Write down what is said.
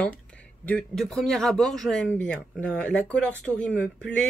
De premier abord, je l'aime bien. La color story me plaît.